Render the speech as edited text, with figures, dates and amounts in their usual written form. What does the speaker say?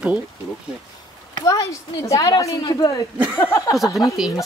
Ik voel ook niks. Wat is het nu daar alleen? Pas op, er niet tegen.